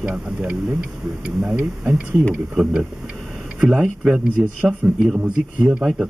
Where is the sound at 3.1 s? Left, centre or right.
Centre.